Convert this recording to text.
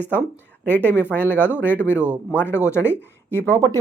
ఇస్తాం. రేట్ ఏమి ఫైనల్ కాదు, రేటు మీరు మాట్లాడుకోవచ్చండి. ఈ ప్రాపర్టీ.